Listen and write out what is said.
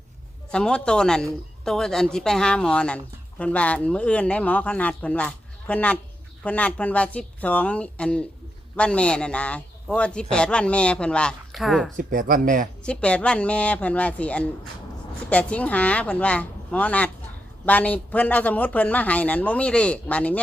สมมุติโตนั่นโตอันสิไปหาหมอนั่นเพิ่นว่ามื้ออื่นได้หมอเขานัดเพิ่นว่าเพิ่นนัดเพิ่นว่า12อันวันแม่น่ะนะโอ้18วันแม่เพิ่นว่า ค่ะ โอ้18วันแม่ 18วันแม่เพิ่นว่าสิอัน18สิงหาเพิ่นว่าหมอนัดบาดนี้เพิ่นเอาสมุดเพิ่นมาให้นั่นบ่มีเลขบาดนี้แม่